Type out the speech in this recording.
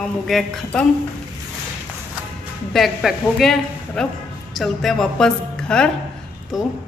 काम हो गया ख़त्म, बैग पैक हो गया और अब चलते हैं वापस घर। तो।